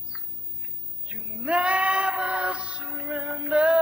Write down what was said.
You never surrender.